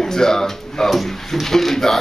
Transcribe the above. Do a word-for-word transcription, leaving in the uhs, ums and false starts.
Uh, um, completely back.